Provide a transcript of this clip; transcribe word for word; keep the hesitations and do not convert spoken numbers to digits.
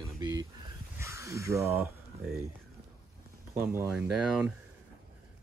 Gonna be, you draw a plumb line down.